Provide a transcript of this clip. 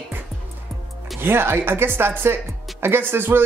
Yeah, I guess that's it. I guess there's really